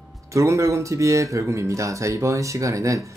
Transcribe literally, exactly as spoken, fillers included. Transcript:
돌곰별곰티비의 별곰입니다. 자, 이번 시간에는